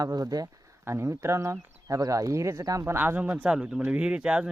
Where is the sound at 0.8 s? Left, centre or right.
Right.